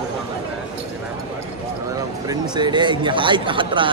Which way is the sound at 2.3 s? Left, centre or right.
Centre.